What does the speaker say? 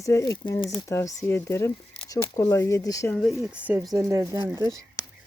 Ekmenizi tavsiye ederim. Çok kolay yetişen ve ilk sebzelerdendir.